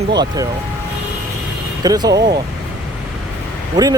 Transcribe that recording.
것 같아요. 그래서 우리는